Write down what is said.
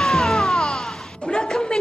Bırakın beni.